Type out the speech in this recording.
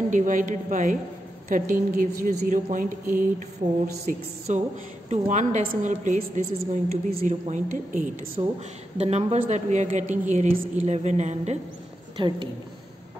Divided by 13 gives you 0.846. So to one decimal place this is going to be 0.8. So the numbers that we are getting here is 11 and 13.